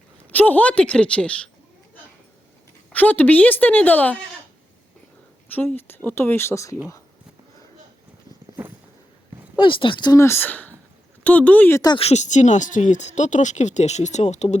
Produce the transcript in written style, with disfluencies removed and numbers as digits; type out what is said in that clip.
Чого ти кричиш? Що тобі їсти не дала? Чуєте? Ото вийшла з хліва. Ось так то в нас то дує так, що стіна стоїть, то трошки втишується. О, то буде.